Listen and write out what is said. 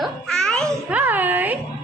Hi.